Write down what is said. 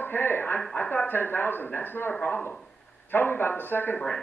Okay, I've got 10,000. That's not a problem. Tell me about the second branch.